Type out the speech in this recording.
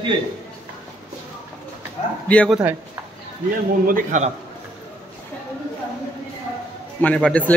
রিয়া কোথায়? রিয়ার মন মধ্যে খারাপ। মানে বার্থডে।